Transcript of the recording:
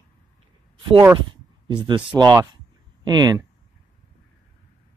Fourth is the sloth, and